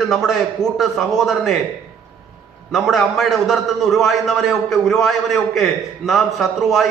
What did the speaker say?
നമ്മുടെ കൂട്ട് സഹോദരനെ, നമ്മുടെ അമ്മയുടെ ഉദരത്തിൽ നിന്ന് ഉരുവായവനെയൊക്കെ നാം ശത്രുവായി.